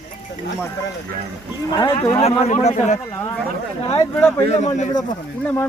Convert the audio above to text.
ಆಯ್ತು, ಇಲ್ಲೇ ಮಾಡ್ಲಿ ಬಿಡಪ್ಪ. ಆಯ್ತು ಬಿಡಪ್ಪ, ಇಲ್ಲೇ ಮಾಡ್ಲಿ ಬಿಡಪ್ಪ, ಇಲ್ಲೇ.